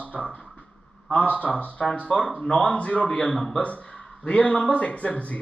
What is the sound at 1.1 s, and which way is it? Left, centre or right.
A man's voice, left.